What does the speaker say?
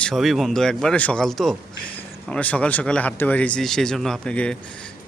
সবই বন্ধ, একবারে সকাল তো, আমরা সকাল সকালে হাঁটতে পারিছি, সেই জন্য আপনাকে।